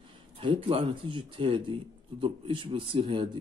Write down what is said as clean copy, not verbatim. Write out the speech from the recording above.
هيطلع نتيجة هادي تضرب ايش بتصير هادي؟